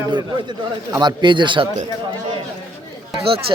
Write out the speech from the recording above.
আমার পেজের সাথে। যাচ্ছে।